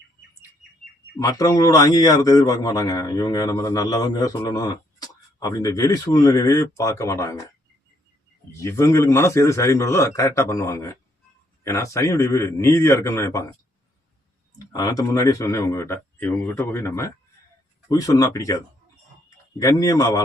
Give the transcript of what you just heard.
மற்றவங்களோட அங்கீகாரத்தை எதிர்பார்க்க மாட்டாங்க. இவங்க நம்மளை நல்லவங்க சொல்லணும் அப்படின்ற வெளி சூழ்நிலையிலேயே பார்க்க மாட்டாங்க. இவங்களுக்கு மனசு எது சரின்றதோ அதை கரெக்டாக பண்ணுவாங்க. ஏன்னா சனியுடைய வீடு நீதியாக இருக்குன்னு நினைப்பாங்க. அதனால முன்னாடியே சொன்னேன் உங்ககிட்ட, இவங்ககிட்ட போய் நம்ம பொய் சொன்னால் பிடிக்காது, கண்ணியமாக.